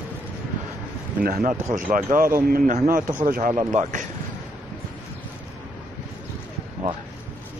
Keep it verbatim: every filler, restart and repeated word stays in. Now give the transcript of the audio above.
من هنا تخرج la gare ومن هنا تخرج على ال lac. آه.